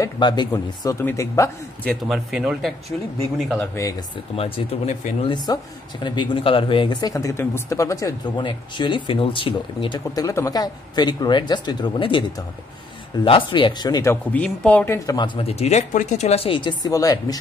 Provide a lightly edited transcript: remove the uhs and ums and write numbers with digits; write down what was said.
বা বেগুনি। সো তুমি দেখবা যে তোমার ফেনলটা অ্যাকচুয়ালি বেগুনি কালার হয়ে গেছে, তোমার যে দ্রবণে ফেনল নিচ্ছ সেখানে বেগুনি কালার হয়ে গেছে। এখান থেকে তুমি বুঝতে পারবে যে দ্রবণে অ্যাকচুয়ালি ফেনল ছিল, এবং এটা করতে গেলে তোমাকে ferric chloride just ওই দ্রবণে দিয়ে দিতে হবে। লাস্ট রিয়াকশন, এটাও খুবই ইম্পর্টেন্ট, এটা মাঝে মাঝে ডিরেক্ট পরীক্ষায় চলে আসে, এইচএসসি বলো, অ্যাডমিশন।